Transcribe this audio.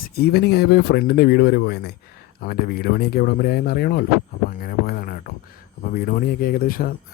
Evening ആയപ്പോൾ ഫ്രണ്ടിന്റെ വീട് വരെ പോയെന്നേ. അവന്റെ വീട് പണിയൊക്കെ എവിടം വരെ ആയെന്ന് അറിയണമല്ലോ. അപ്പോൾ അങ്ങനെ പോയതാണ് കേട്ടോ. അപ്പോൾ വീട് പണിയൊക്കെ ഏകദേശം.